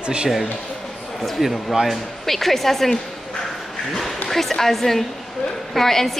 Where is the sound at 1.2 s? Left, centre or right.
Centre.